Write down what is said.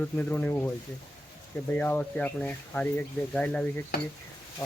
ખેડૂત મિત્રોને એવું હોય છે કે ભાઈ, આ વખતે આપણે સારી એક બે ગાય લાવી શકીએ.